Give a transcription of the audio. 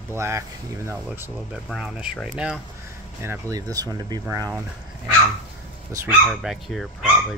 Black, even though it looks a little bit brownish right now. And I believe this one to be brown, and the sweetheart back here probably.